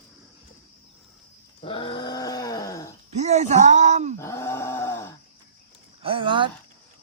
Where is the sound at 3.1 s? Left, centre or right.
Centre.